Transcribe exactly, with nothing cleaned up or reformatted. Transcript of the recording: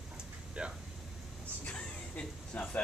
Yeah. It's not fast.